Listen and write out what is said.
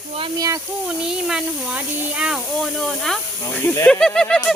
ผัวเมียคู่นี้มันหัวดีอ้าวโอนโอนเอ้า เอาอีกแล้ว